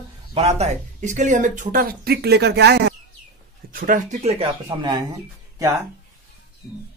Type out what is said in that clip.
बनाता है। इसके लिए हम एक छोटा सा ट्रिक लेकर के आए हैं, छोटा सा ट्रिक लेकर आपके सामने आए हैं। क्या?